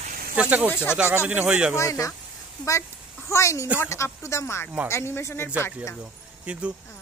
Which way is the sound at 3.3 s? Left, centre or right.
Left.